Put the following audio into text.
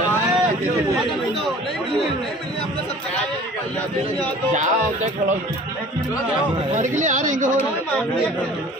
जाओ, उधर खड़ो।